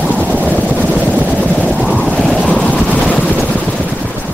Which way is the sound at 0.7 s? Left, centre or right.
Right.